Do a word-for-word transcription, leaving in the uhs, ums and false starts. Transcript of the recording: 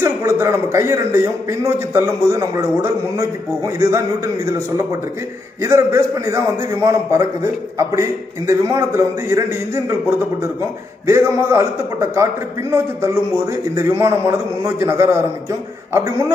நீச்சல் குளத்துல நம்ம கையை ரெண்டையும் பின்னோக்கி தள்ளும் போது நம்மளோட உடல் முன்னோக்கி போகும். இதுதான் நியூட்டன் விதியில சொல்லப்பட்டிருக்கு. இதில் பேஸ் பண்ணி தான் வந்து விமானம் பறக்குது. அப்படி இந்த விமானத்துல வந்து இரண்டு இன்ஜின்கள் பொருத்தப்பட்டிருக்கும். வேகமாக அழுத்தப்பட்ட காற்று பின்னோக்கி தள்ளும் போது இந்த விமானமானது முன்னோக்கி நகர ஆரம்பிக்கும். அப்படி முன்னோக்கி